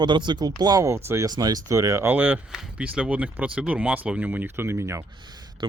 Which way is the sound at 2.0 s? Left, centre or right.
Right.